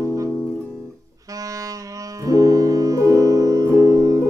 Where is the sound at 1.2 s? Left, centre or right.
Right.